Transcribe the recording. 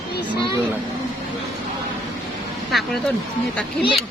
มันคืออะไร ตักเลยต้นนี่ตักกิน